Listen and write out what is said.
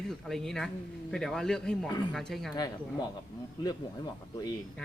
ที่สุดอะไรอย่างนี้นะเพียงแต่ว่าเลือกให้เหมาะกับการใช้งาน ใช่ครับ ตัว เหมาะกับเลือกหมวกให้เหมาะกับตัวเอง